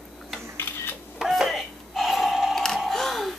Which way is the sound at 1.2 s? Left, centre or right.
Centre.